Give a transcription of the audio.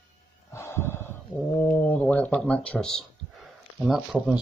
All the way up that mattress. And that problem's